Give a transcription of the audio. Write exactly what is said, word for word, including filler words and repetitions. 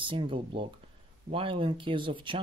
Single block, while in case of chunk